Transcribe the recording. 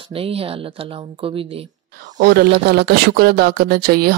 नहीं है, अल्लाह ताला उनको भी दे। और अल्लाह ताला का शुक्र अदा करना चाहिए।